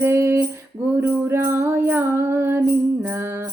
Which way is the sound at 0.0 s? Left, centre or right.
Right.